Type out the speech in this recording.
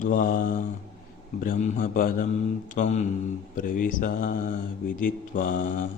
బ్రహ్మపదం త్వం ప్రవిశా విదిత్వా.